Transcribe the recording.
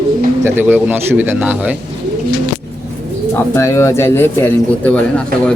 যাতে করে কোনো অসুবিধা না হয়। আপনারা এভাবে চাইলে পেয়ারিং করতে পারেন, আশা করা।